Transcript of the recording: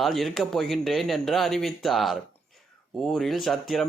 இருக்கப் போகின்றேன் என்று அறிவித்தார். ஊரில் சத்திரம்.